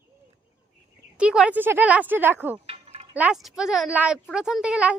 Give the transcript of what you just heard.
কি করেছি সেটা লাস্টে দেখো, লাস্ট প্রথম থেকে লাস্ট।